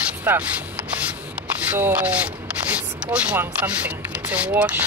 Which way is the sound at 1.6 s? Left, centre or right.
Right.